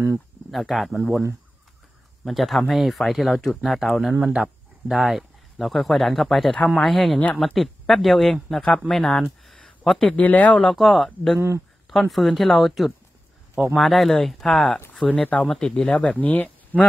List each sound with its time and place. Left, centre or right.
0.5 s speech: centre
2.2 s speech: centre
9.4 s a sound: centre
9.9 s speech: left
10.7 s speech: centre
11.3 s speech: right
11.9 s speech: centre
16.2 s speech: left